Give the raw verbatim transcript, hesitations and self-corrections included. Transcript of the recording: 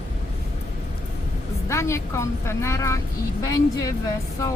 Zdanie kontenera i będzie wesoło.